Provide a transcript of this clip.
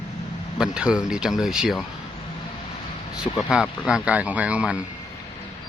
บันเทิงดีจังเลยเชียว สุขภาพร่างกายของใครของมัน